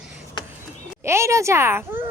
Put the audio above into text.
এই রোজা।